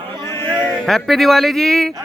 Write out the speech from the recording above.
Happy Diwali ji.